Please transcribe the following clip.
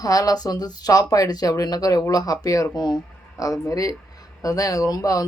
Hair loss வந்து stop ஆகிடுச்சு அப்படின்னாக்கா எவ்வளோ ஹாப்பியாக இருக்கும். அதுமாரி அதுதான் எனக்கு ரொம்ப.